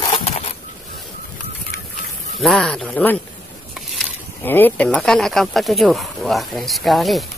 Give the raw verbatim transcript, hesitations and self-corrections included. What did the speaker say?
Nah teman-teman, ini tembakan A K empat puluh tujuh. Wah, keren sekali.